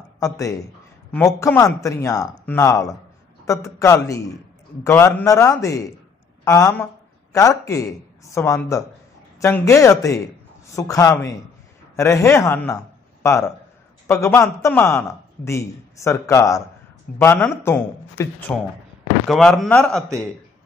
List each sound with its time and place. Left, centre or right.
0.2 s a man's voice: centre